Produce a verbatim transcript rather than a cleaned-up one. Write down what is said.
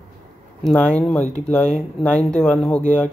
Nine multiply nine تے one ہو گیا۔